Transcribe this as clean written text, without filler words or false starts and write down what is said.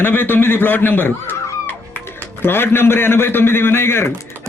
89 plot number 89 Vinay గారు.